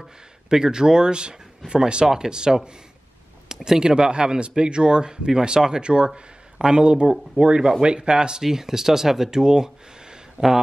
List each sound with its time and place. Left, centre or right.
0.5 s speech: right